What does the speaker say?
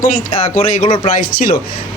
করে এগুলোর প্রাইস ছিল।